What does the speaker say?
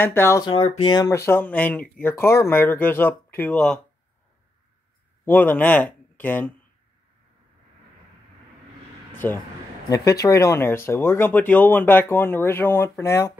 10,000 RPM or something, and your car motor goes up to more than that, Ken. So, and it fits right on there. So we're going to put the old one back on, the original one for now.